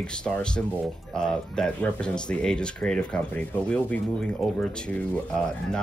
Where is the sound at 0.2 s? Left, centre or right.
Centre.